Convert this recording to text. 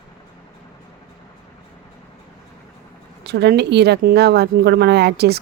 చూడండి, ఈ రకంగా వాటిని కూడా మనం యాడ్ చేసుకు.